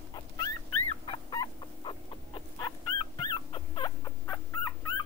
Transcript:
(no speech)